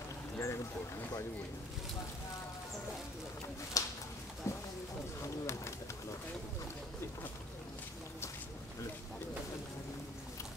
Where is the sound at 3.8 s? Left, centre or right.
Left.